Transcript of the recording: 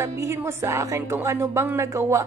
Sabihin mo sa akin kung ano bang nagawa.